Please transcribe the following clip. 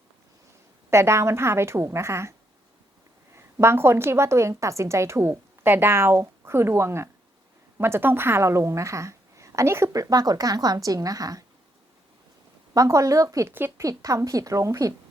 แต่ดาวมันพาไปถูกนะคะ บางคนคิดว่าตัวเองตัดสินใจถูก แต่ดาวคือดวงอะ่ะ มันจะต้องพาเราลงนะคะ อันนี้คือปรากฏการณ์ความจริงนะคะ บางคนเลือกผิดคิดผิดทำผิดหลงผิด